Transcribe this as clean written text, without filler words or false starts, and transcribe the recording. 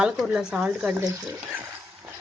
పాలకూరలో salt content.